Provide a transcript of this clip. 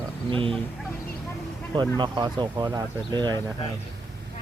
มี คนมาขอโชคขอลาภเรื่อยๆนะครับ